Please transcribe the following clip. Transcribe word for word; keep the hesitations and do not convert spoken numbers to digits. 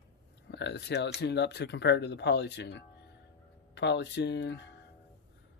All right, let's see how it tuned up to compare to the Polytune. Polytune.